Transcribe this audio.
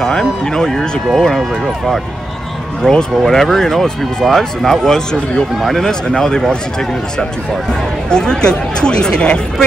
Time, years ago, and I was like, oh fuck, gross, but whatever, it's people's lives, and that was sort of the open-mindedness, and now they've obviously taken it a step too far. On veut que tous les élèves, peu